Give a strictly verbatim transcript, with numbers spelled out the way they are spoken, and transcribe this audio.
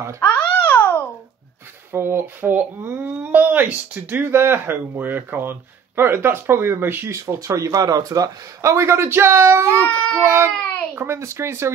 Oh! For, for mice to do their homework on. That's probably the most useful toy you've had out of that. And we got a joke! Yay! Go on. Come in the screen so